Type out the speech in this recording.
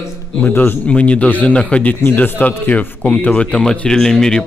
Мы не должны находить недостатки в ком-то в этом материальном мире.